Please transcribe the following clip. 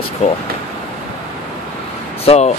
Cool. So